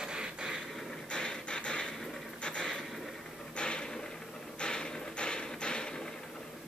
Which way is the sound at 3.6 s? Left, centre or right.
Centre.